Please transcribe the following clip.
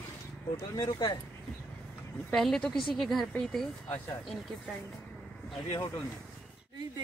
Hotel में रुका है? पहले तो किसी के घर पे ही थे। अच्छा। इनके फ्रेंड। अभी होटल में।